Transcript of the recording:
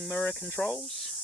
Mirror controls.